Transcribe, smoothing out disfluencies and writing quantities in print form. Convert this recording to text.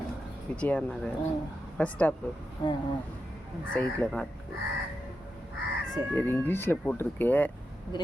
விஜயா நகர் bus stop சைடில் தான் இருக்குது. சரி. இது இங்கிலீஷில் போட்டிருக்கு.